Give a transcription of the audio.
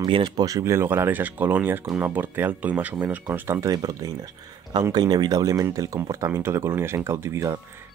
También es posible lograr esas colonias con un aporte alto y más o menos constante de proteínas, aunque inevitablemente el comportamiento de colonias en cautividad